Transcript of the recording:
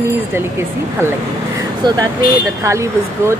Delicacy ভাল লাগিল। So that way the thali was good.